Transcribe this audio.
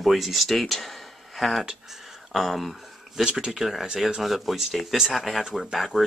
Boise State hat. This particular, I say this one's at Boise State. This hat I have to wear backwards.